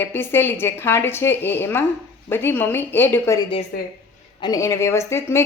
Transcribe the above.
પીસેલી જે ખાંડ છે એ એમાં બધી મમ્મી એડ કરી દેશે અને એને વ્યવસ્થિત મિક્સ.